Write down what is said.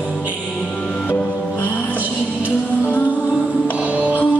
아직도.